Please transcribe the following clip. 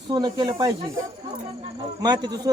सोनं केलं पाहिजे, मातीचं सोनं.